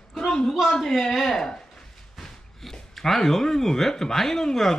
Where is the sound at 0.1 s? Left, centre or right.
Centre.